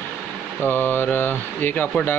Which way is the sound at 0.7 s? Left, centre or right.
Left.